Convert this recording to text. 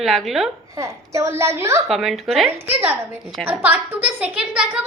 লাগলো? হ্যাঁ, কেমন লাগলো কমেন্ট করে কমেন্টকে জানাবে। আর পার্ট 2 তে সেকেন্ড দেখাবো।